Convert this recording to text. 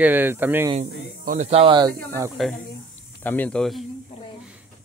También, ¿dónde estaba? Ah, okay. También todo eso.